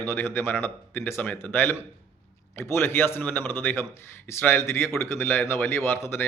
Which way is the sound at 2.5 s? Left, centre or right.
Left.